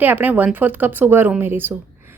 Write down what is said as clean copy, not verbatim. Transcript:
આપણે 1/4 cup sugar ઉમેરીશું.